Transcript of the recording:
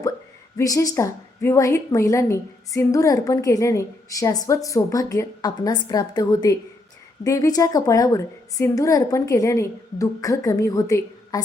विशेषतः विवाहित महिलांनी सिंदूर अर्पण केल्याने शाश्वत सौभाग्य आपणास प्राप्त होते. देवीच्या कपाळावर सिंदूर अर्पण केल्याने दुःख कमी होते.